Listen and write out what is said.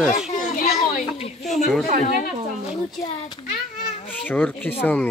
Szczurki. Szczurki są.